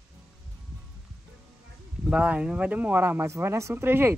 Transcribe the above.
Vai, não vai demorar, mas vai nascer um trejeito.